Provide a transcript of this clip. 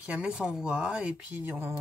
Puis elle me les envoie et puis on